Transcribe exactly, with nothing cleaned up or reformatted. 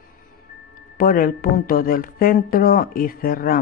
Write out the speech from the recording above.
por el punto del centro y cerramos.